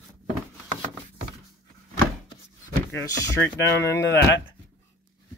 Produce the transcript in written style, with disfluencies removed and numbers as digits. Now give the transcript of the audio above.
So it goes straight down into that.